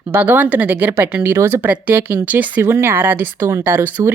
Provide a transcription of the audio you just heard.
భగవంతుని దగ్గర పెట్టండి. ఈరోజు ప్రత్యేకించి శివుణ్ణి ఆరాధిస్తూ ఉంటారు.